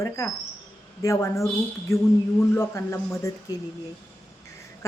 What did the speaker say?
बरं का. देवानं रूप घेऊन येऊन लोकांना मदत केलेली आहे.